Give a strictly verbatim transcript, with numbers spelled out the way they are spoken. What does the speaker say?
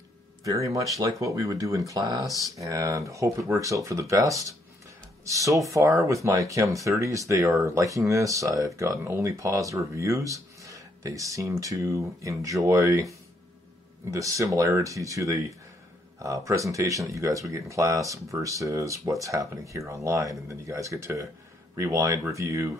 Very much like what we would do in class, and hope it works out for the best. So far with my Chem thirties, they are liking this. I've gotten only positive reviews. They seem to enjoy the similarity to the uh, presentation that you guys would get in class versus what's happening here online. And then you guys get to rewind, review,